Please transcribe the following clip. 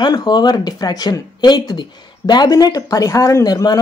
Fraunhofer diffraction. ఎయిత్ది బాబినెట్ పరిహార నిర్మాణం.